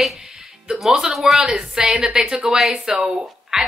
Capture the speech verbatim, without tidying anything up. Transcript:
The, most of the world is saying that they took away, so I